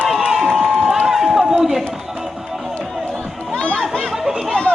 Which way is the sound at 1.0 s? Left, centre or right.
Centre.